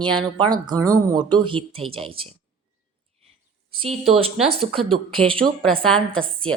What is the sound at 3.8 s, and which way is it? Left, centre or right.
Speech, right.